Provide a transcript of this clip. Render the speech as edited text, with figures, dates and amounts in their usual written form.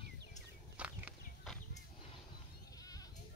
(no speech)